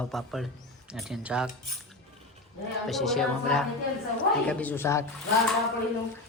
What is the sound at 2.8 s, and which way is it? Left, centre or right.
A woman's voice, centre.